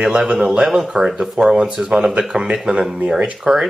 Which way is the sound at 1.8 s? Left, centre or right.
Right.